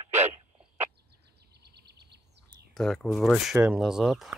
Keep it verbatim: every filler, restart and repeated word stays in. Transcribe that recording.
Пять. Так, возвращаем назад.